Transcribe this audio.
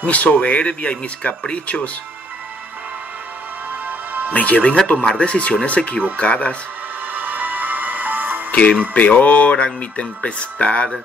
Mi soberbia y mis caprichos me lleven a tomar decisiones equivocadas que empeoran mi tempestad.